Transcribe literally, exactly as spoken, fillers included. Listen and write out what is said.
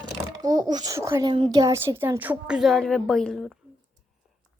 Bu uçlu kalem gerçekten çok güzel ve bayılıyorum.